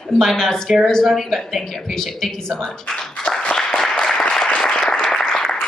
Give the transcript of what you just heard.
My mascara is running, but thank you. I appreciate it. Thank you so much.